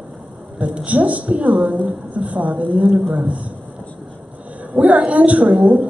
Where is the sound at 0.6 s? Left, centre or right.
Right.